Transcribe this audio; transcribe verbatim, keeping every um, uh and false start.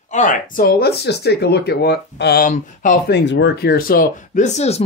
All right, so let's just take a look at what um, how things work here. So this is